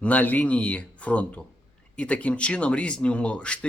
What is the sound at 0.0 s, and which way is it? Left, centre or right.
Speech, left.